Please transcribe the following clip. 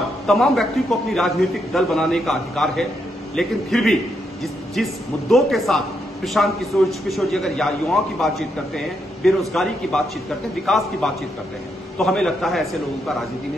तमाम व्यक्ति को अपनी राजनीतिक दल बनाने का अधिकार है, लेकिन फिर भी जिस मुद्दों के साथ प्रशांत किशोर जी अगर युवाओं की बातचीत करते हैं, बेरोजगारी की बातचीत करते हैं, विकास की बातचीत करते हैं, तो हमें लगता है ऐसे लोगों का राजनीति में।